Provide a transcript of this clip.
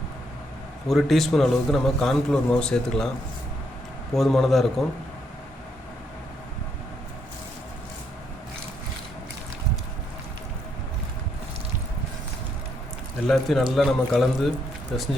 1 teaspoon அளவுக்கு நம்ம cornflour மாவு சேர்த்துக்கலாம், போதுமானதாக இருக்கும். எல்லாத்தையும் நல்லா நம்ம கலந்து பிசைஞ்சு.